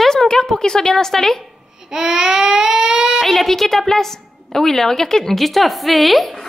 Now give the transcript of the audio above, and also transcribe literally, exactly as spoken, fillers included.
Mon cœur, pour qu'il soit bien installé? Ah, il a piqué ta place. Ah oui, là, regarde, qu'est-ce que tu as fait?